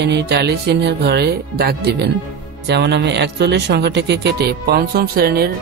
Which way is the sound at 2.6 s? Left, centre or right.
Right.